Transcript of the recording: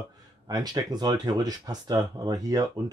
einstecken soll. Theoretisch passt er aber hier und